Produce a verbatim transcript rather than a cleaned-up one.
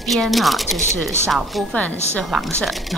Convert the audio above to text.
边哈，就是少部分是黄色。